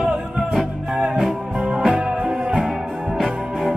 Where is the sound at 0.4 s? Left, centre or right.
Centre.